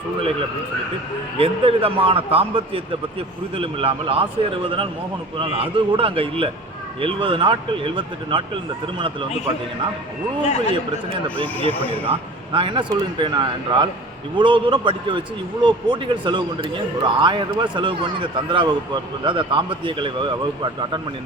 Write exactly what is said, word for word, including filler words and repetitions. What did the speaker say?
சூழ்நிலைகள் அப்படின்னு சொல்லிட்டு எந்த விதமான தாம்பத்தியத்தை பற்றிய புரிதலும் இல்லாமல் ஆசை அறுபது நாள் மோகம் முப்பது நாள் அது கூட அங்கே இல்லை. எழுபது நாட்கள் எழுபத்தெட்டு நாட்கள் இந்த திருமணத்தில் வந்து பார்த்தீங்கன்னா அவ்வளோ பெரிய பிரச்சனையை அந்த பையன் கிரியேட் பண்ணியிருக்கான். நான் என்ன சொல்லுகின்றேன் என்றால், இவ்வளோ தூரம் படிக்க வச்சு இவ்வளோ கோடிகள் செலவு பண்ணுறீங்க, ஒரு ஆயிரம் ரூபாய் செலவு பண்ணி இந்த தந்திரா வகுப்பு, அதாவது தாம்பத்திய கலை வகு- வகுப்பு அட்டன் பண்ணி.